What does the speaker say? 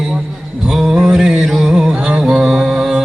ভোরের হাওয়া।